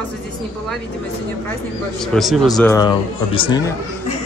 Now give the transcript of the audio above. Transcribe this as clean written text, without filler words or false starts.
Здесь не была, видимо, сегодня праздник большой. Спасибо за объяснение.